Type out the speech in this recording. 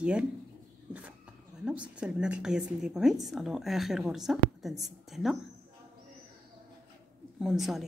ديال الفوق. هنا وصلت البنات القياس اللي بغيت. Alors آخر غرزه غادي نسد هنا منزلقه.